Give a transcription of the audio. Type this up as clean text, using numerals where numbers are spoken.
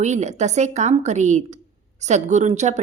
होईल तसे काम करीत. सद्गुरूंच्या.